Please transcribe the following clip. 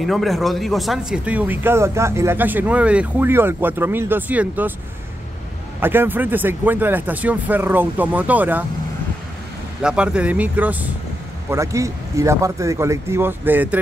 Mi nombre es Rodrigo Sanz y estoy ubicado acá en la calle 9 de Julio al 4200. Acá enfrente se encuentra la estación Ferroautomotora, la parte de micros por aquí y la parte de colectivos, de